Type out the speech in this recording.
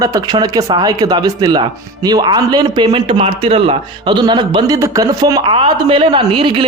ತಕ್ಷಣಕ್ಕೆ ಸಹಾಯಕ್ಕೆ ಧಾವಿಸಲಿಲ್ಲ. ನೀವು ಆನ್ಲೈನ್ ಪೇಮೆಂಟ್ ಮಾಡ್ತಿರಲ್ಲ, ಅದು ನನಗೆ ಬಂದಿದ್ದು ಕನ್ಫರ್ಮ್ ಆದಮೇಲೆ ನಾನು ನೀರಿಗಿಳಿ.